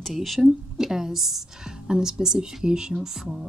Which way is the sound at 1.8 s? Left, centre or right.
Right.